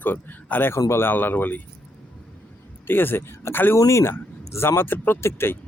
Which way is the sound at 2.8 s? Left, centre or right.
Left.